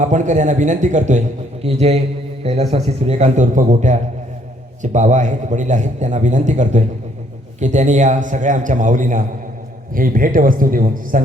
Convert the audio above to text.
आपणकर यांना विनंती करतोय की जे कैलासवासी सूर्यकांत उर्फ गोट्याचे बाबा आहेत, वडील आहेत, त्यांना विनंती करतोय की त्यांनी या सगळ्या आमच्या माऊलींना ही भेटवस्तू देऊन.